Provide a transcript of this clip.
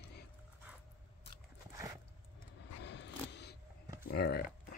All right.